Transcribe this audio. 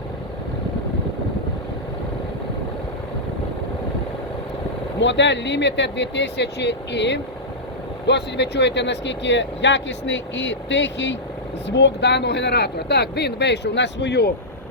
Модель Limited 2000 і. Досить ви чуєте, наскільки якісний і тихий звук даного генератора. Так, він вийшов на свою.